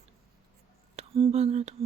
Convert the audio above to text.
ತುಂಬ ಅಂದರೆ ತುಂಬ.